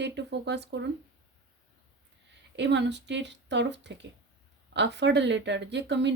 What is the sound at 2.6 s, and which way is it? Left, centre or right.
Speech, right.